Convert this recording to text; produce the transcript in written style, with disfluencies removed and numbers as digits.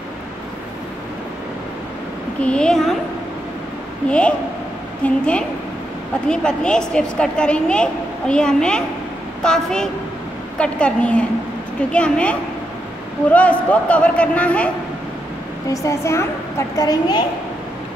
कि ये हम ये थिन थिन पतली पतली स्ट्रिप्स कट करेंगे और ये हमें काफ़ी कट करनी है क्योंकि हमें पूरा इसको कवर करना है। तो इस तरह से हम कट करेंगे।